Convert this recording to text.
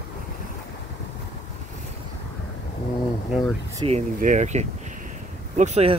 I don't really see anything there. Okay. Looks like it has